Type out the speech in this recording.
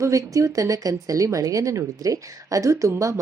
ಒಬ್ಬ ವ್ಯಕ್ತಿಯು ತನ್ನ ಕನಸಲ್ಲಿ ಮಳೆಯನ್ನ ನೋಡಿದ್ರೆ ಅದು ತುಂಬಾ.